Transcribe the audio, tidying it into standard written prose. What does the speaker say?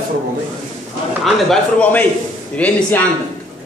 1400. عندك ب 1400، يبقى NC عندك.